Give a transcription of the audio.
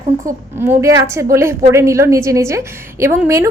এখন খুব মুডে আছে বলে পড়ে নিল নিজে নিজে। এবং মেনু।